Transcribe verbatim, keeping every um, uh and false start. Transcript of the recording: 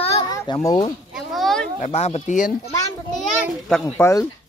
ទាំងមូល ទាំងមូល ដែលបានប្រទាន បានប្រទាន ទឹកអំពៅ។